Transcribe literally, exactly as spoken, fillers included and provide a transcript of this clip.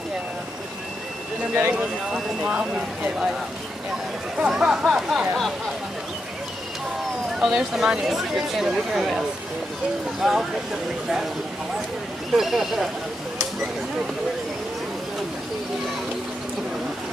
Yeah. And her mother was a single mom her whole life. Yeah. Yeah. Oh, there's the monument. You can stand over here, I guess.